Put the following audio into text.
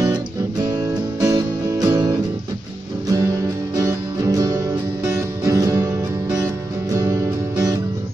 (no speech)